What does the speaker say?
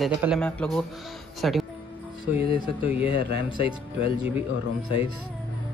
देते पहले मैं आप लोगों को सेटिंग। सो ये देख सकते हो, ये है RAM size 12 GB और रोम साइज़।